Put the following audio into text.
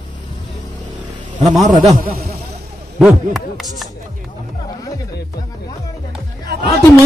എടാ മാറടാ.